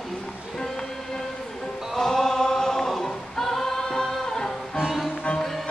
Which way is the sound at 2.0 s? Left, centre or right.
Centre.